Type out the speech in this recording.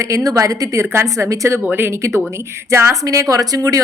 എന്ന് വരുത്തി തീർക്കാൻ ശ്രമിച്ചതുപോലെ എനിക്ക് തോന്നി. ജാസ്മിനെ കുറച്ചും കൂടി.